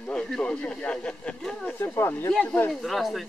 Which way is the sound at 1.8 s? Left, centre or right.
Left.